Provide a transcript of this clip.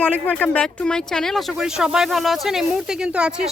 আলাইকুম, welcome back to my channel. আশা করি সবাই ভালো আছেন। এই মুহূর্তে কিন্তু আছি।